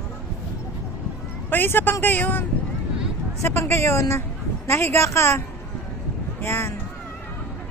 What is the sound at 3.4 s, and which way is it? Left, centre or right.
A woman's voice, left.